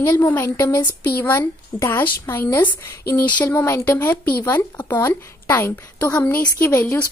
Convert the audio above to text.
Momentum is P1 dash minus initial momentum है P1 upon time. तो हमने इसकी वैल्यूज।